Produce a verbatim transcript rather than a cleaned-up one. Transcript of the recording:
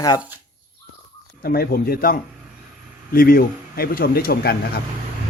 ครับ ทำไมผมจะต้อง รีวิวให้ผู้ชมได้ชมกันนะครับ